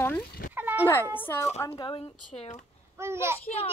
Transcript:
Hello. Okay, so I'm going to push Kiara.